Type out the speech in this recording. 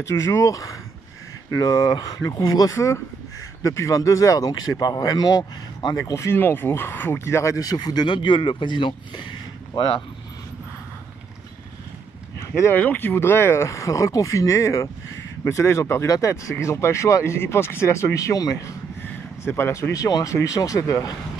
Toujours le couvre-feu depuis 22 heures, donc c'est pas vraiment un déconfinement. Faut qu'il arrête de se foutre de notre gueule, le président. Voilà. Il y a des régions qui voudraient reconfiner, mais ceux-là, ils ont perdu la tête. C'est qu'ils n'ont pas le choix. Ils pensent que c'est la solution, mais c'est pas la solution. La solution, c'est de